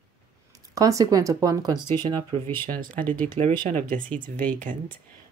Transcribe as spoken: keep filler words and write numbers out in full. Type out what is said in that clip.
Consequent upon constitutional provisions and the declaration of their seats vacant,